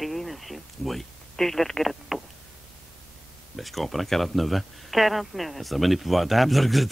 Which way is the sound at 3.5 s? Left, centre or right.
Centre.